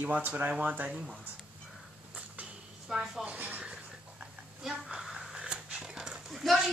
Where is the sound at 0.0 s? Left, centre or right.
Right.